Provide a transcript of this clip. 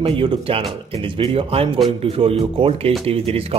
My YouTube channel. In this video, I am going to show you Cold Case TV series.